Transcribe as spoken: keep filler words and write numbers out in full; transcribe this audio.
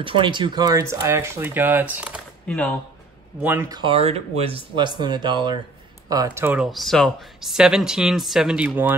For twenty-two cards, I actually got, you know, one card was less than a dollar uh, total. So seventeen seventy-one.